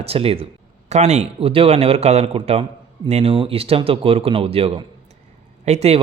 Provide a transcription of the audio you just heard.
నచ్చలేదు. కానీ ఉద్యోగాన్ని ఎవరు కాదనుకుంటాం? నేను ఇష్టంతో కోరుకున్న ఉద్యోగం. అయితే.